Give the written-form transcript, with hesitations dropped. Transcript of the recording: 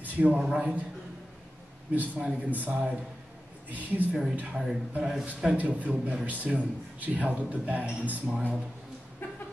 Is he all right? Miss Flanagan sighed. He's very tired, but I expect he'll feel better soon. She held up the bag and smiled.